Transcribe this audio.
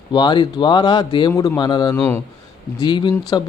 వారి ద్వారా దేవుడు మనలను దీవించ.